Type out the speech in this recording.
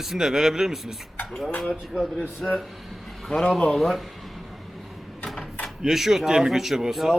De verebilir misiniz? Buranın açık adresi Karabağlar. Yeşilyurt diye mi geçiyor burası?